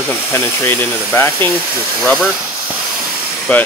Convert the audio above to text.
Doesn't penetrate into the backing, it's rubber, but